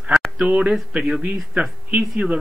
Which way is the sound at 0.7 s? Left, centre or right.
Centre.